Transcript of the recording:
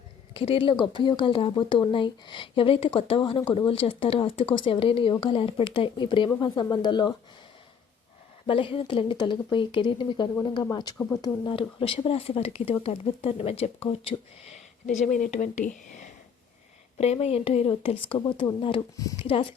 కెరీర్లో గొప్ప యోగాలు రాబోతూ ఉన్నాయి. ఎవరైతే కొత్త వాహనం కొనుగోలు చేస్తారో ఆస్తి కోసం ఎవరైనా యోగాలు ఏర్పడతాయి. మీ ప్రేమ సంబంధంలో బలహీనతలన్నీ తొలగిపోయి కెరీర్ని మీకు అనుగుణంగా మార్చుకోబోతూ ఉన్నారు. వృషభ రాశి వారికి ఇది ఒక అద్భుత తరుణం అని చెప్పుకోవచ్చు. నిజమైనటువంటి ప్రేమ ఏంటో ఈరోజు తెలుసుకోబోతూ ఉన్నారు. ఈ రాశి.